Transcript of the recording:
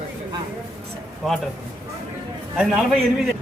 Water అది 48.